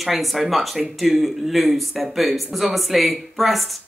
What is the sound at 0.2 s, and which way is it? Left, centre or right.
Speech, centre.